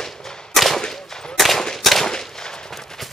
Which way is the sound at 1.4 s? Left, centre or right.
Centre.